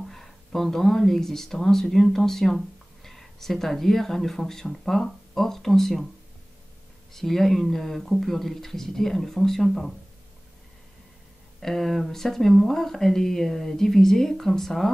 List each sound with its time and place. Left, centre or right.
0.0 s speech: centre
7.2 s speech: centre
11.6 s speech: centre